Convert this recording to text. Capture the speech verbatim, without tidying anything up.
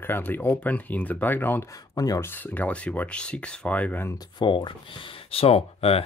Currently open in the background on your Galaxy Watch six, five and four. So uh,